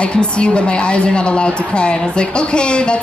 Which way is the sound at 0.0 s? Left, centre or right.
Left.